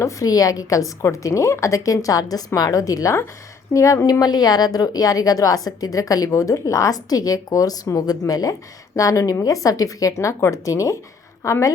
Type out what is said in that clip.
ಫ್ರೀಯಾಗಿ ಕಲಿಸ್ಕೊಡ್ತೀನಿ. ಅದಕ್ಕೇನು ಚಾರ್ಜಸ್ ಮಾಡೋದಿಲ್ಲ. ನೀವು ನಿಮ್ಮಲ್ಲಿ ಯಾರಿಗಾದರೂ ಆಸಕ್ತಿ ಇದ್ದರೆ ಕಲಿಬೋದು. ಲಾಸ್ಟಿಗೆ ಕೋರ್ಸ್ ಮುಗಿದ ಮೇಲೆ ನಾನು ನಿಮಗೆ ಸರ್ಟಿಫಿಕೇಟ್ನ ಕೊಡ್ತೀನಿ. ಆಮೇಲೆ.